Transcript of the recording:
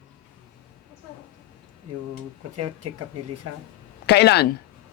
Yung concert check up ni Lisa. Kailan?